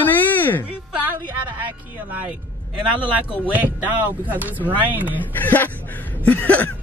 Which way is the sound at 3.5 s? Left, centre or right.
Right.